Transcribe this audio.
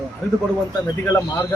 ಹರಿದು ಬರುವಂಥ ನದಿಗಳ ಮಾರ್ಗ.